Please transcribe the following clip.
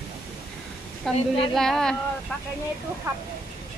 Alhamdulillah. Pakainya itu hap.